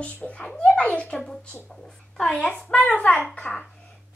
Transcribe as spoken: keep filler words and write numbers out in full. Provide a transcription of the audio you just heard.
Uśmiecha, nie ma jeszcze bucików. To jest malowanka.